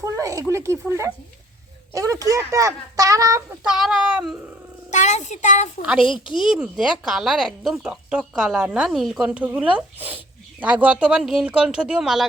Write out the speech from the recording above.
ফুল, এগুলো কি ফুল রে? এগুলো কি একটা তারা তারা তারা সীতারা ফুল। আর এই কি দেখ কালার, একদম টকটক কালার না নীলকণ্ঠগুলো। আর গতবার নীলকণ্ঠ দিয়েও মালা।